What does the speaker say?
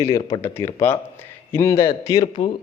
ஏற்பட்ட தீர்ப்பா? இந்த தீர்ப்பு